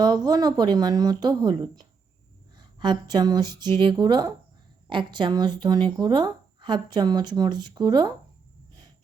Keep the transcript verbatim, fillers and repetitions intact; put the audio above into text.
লবণ ও পরিমাণ মতো হলুদ, হাফ চামচ জিরে গুঁড়ো, এক চামচ ধনে গুঁড়ো, হাফ চামচ মরিচ গুঁড়ো।